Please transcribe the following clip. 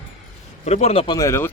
Приборна панель.